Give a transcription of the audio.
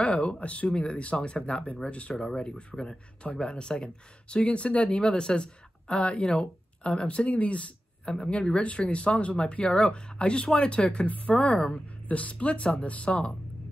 Assuming that these songs have not been registered already, which we're going to talk about in a second. So you can send out an email that says, I'm sending these, I'm going to be registering these songs with my PRO. I just wanted to confirm the splits on this song.